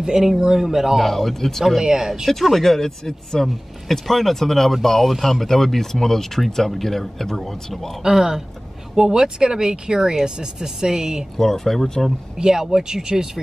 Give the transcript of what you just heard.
Any room at all. No, it's good. On the edge. It's really good. It's probably not something I would buy all the time, but that would be some of those treats I would get every once in a while. Well, what's going to be curious is to see what our favorites are. Yeah, what you choose for.